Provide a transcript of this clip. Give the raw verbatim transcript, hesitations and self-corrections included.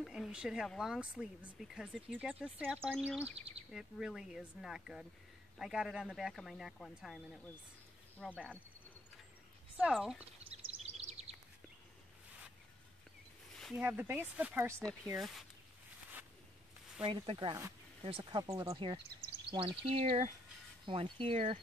And you should have long sleeves, because if you get this sap on you, it really is not good. I got it on the back of my neck one time and it was real bad. So you have the base of the parsnip here, right at the ground. There's a couple little here, one here, one here.